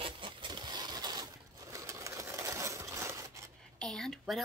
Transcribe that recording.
And what